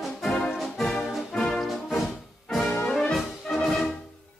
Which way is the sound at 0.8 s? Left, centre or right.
Centre.